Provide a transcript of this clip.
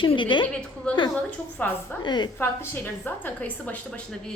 Şimdi de Evet, kullanım alanı çok fazla. Evet. Farklı şeyler. Zaten kayısı başlı başına bir